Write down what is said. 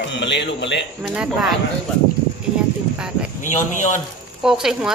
มันเละลูก มันเละ มะนัดหวาน ไอ้เนี่ยตึงปาดไว้ มีโยน มีโยน โปกใส่หัว